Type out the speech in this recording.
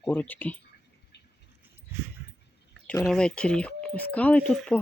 Курочки. Вчора ввечері їх пускали тут по.